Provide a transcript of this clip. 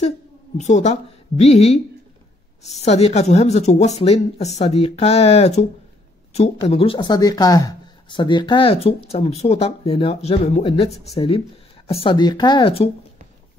مبسوطة به الصديقة همزة وصل، الصديقات، ما نقولوش الصديقاه، الصديقات مبسوطة لأن جمع مؤنث سالم. الصديقات.